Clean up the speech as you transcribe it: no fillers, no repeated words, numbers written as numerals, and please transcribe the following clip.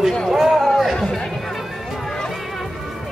Bye.